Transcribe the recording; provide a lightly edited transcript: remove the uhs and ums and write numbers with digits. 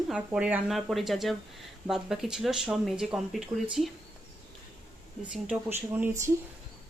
আর পরে রান্নার পরে যা যা বাদ বাকি ছিল সব মেজে কমপ্লিট করেছি। ড্রেসিংটাও পরিষ্কার করে নিয়েছি।